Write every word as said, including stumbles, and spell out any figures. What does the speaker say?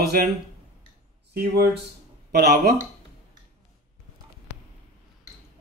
Thousand sieverts per hour.